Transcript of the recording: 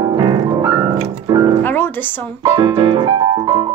I wrote this song.